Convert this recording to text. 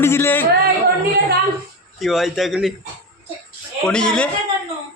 जिले? ती वैतागली. कोणी दिले?